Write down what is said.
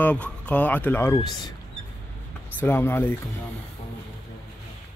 قاعة العروس. السلام عليكم.